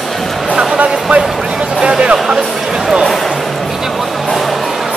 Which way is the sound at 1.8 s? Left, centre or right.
Right.